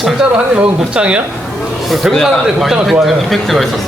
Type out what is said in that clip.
공짜로 한 입 먹으면 곱창이야? 대구 사람들이 곱창을 좋아해요. 임팩트가 있었어.